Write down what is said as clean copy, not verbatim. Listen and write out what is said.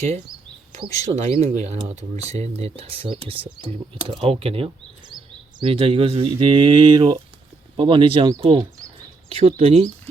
이렇게 폭시로 나 있는 거예요. 하나, 둘, 셋, 넷, 다섯, 여섯, 일곱, 여덟, 아홉 개네요. 그래서 이제 이것을 이대로 뽑아내지 않고 키웠더니.